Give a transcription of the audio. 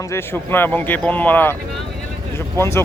যে শুকনো এবং কি পনমারা যেসব।